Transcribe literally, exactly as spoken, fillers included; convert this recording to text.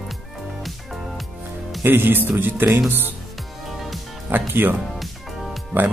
Registro de treinos. Aqui, ó, vai